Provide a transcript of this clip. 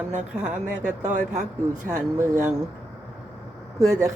นะคะ แม่กระต้อยพักอยู่ชานเมือง เพื่อจะ